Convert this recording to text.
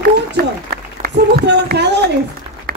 Mucho. Somos trabajadores.